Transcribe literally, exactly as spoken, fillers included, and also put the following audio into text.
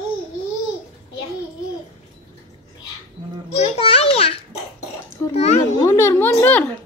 Ya. Mundur, mundur, mundur.